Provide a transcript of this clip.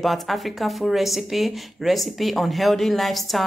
About African food recipe, recipe on healthy lifestyle.